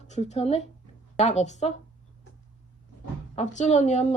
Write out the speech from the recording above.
불편해? 약 없어? 앞주머니 한번.